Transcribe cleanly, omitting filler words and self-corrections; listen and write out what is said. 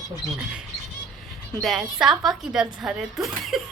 দেখ চা পাখিটা ঝাড়ে তুই।